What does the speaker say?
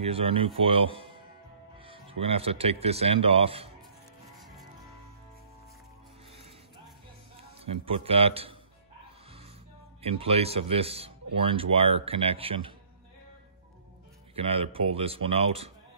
Here's our new coil. So we're gonna have to take this end off and put that in place of this orange wire connection. You can either pull this one out.